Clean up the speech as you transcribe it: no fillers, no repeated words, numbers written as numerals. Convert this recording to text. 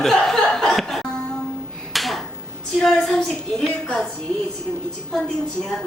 자, 7월 31일까지 지금 이 집 펀딩 진행하고.